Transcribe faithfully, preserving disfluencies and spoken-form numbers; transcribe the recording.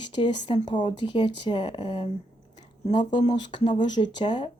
Jestem po diecie Nowy mózg, nowe życie.